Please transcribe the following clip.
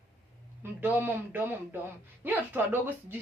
Mdomo, mdomo, mdomo. Nyinyi watoto wadogo sijui.